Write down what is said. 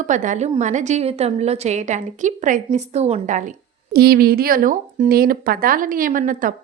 పదాలు మన జీవితంలో చేయటానికి ప్రయత్నిస్తూ ఉండాలి. ఈ వీడియోలో నేను పదాలను ఏమన్నా తప్పు